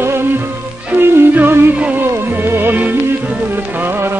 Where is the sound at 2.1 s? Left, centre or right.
Right.